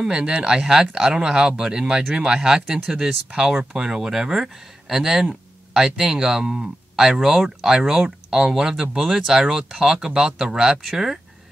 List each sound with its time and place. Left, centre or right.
0.0 s speech: centre